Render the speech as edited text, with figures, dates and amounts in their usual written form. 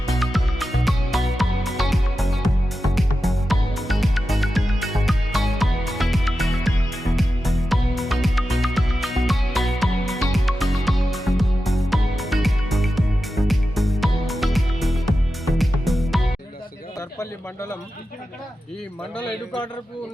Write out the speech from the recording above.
ధర్పల్లి మండలం, ఈ మండల హెడ్ క్వార్టర్కు.